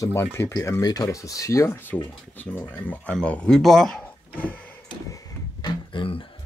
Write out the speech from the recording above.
Mein ppm-Meter, das ist hier. So, jetzt nehmen wir einmal rüber in.